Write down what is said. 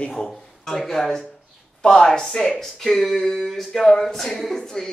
People. So it goes 5, 6, Kuzco, 2, 3.